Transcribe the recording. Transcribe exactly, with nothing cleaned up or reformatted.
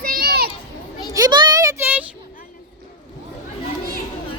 İbo'ya yetiş.